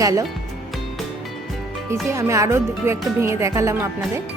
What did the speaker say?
গেল। এই যে আমি আরও দু একটা ভেঙে দেখালাম আপনাদের।